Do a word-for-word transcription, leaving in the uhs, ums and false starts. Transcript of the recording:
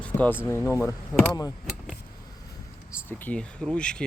Вказаний номер рами. Ось такі ручки.